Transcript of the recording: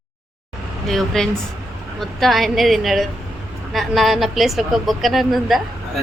ఇగో friends, మొత్తం ఆయన్నే తిన్నాడు. నా ప్లేస్లో ఒక బొక్క నన్ను ఉందా?